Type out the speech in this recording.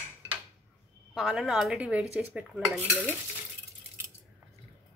పాలను ఆల్రెడీ వేడి చేసి పెట్టుకున్నానండి నేను.